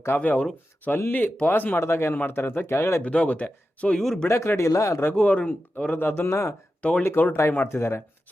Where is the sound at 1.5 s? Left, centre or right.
Left.